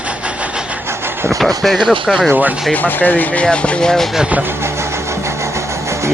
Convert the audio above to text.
ഒരു പ്രത്യേക ലുക്കാണ്. വൺ ടൈമൊക്കെ ഇതിൽ യാത്ര ചെയ്യാൻ രസം.